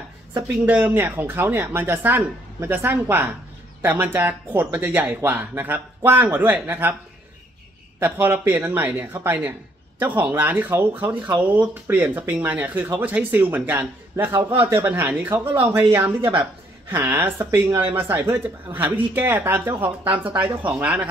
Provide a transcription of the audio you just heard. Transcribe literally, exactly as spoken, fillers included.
สปริงเดิมเนี่ยของเขาเนี่ยมันจะสั้นมันจะสั้นกว่า แต่มันจะขดมันจะใหญ่กว่านะครับ กว้างกว่าด้วยนะครับ แต่พอเราเปลี่ยนอันใหม่เนี่ยเข้าไปเนี่ยเจ้าของร้านที่เขาเขาที่เขาเปลี่ยนสปริงมาเนี่ยคือเขาก็ใช้ซีลเหมือนกัน และเขาก็เจอปัญหานี้เขาก็ลองพยายามที่จะแบบหาสปริงอะไรมาใส่เพื่อจะหาวิธีแก้ตามเจ้าของตามสไตล์เจ้าของร้านนะครับ